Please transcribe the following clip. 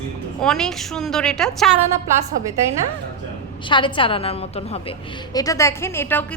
অনেক সুন্দর। এটা 4 আনা প্লাস হবে, তাই না? 4.5 আনার মতন হবে। এটা দেখেন, এটাও।